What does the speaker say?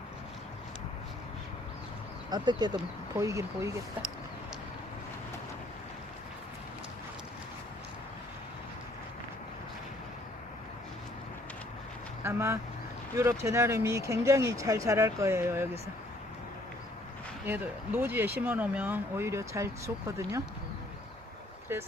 어떻게든 보이긴 보이겠다. 아마 유럽 제나륨이 굉장히 잘 자랄 거예요. 여기서. 얘도 노지에 심어 놓으면 오히려 잘 좋거든요. 그래서.